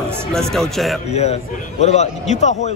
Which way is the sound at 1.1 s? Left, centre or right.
Left.